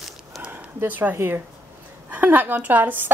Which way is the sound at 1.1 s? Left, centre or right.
Right.